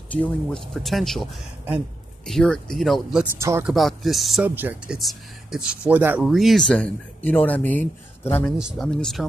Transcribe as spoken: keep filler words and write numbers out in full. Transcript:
Dealing with potential. And here, you know, let's talk about this subject. It's, it's for that reason, you know what I mean, that I'm in this, I'm in this conversation.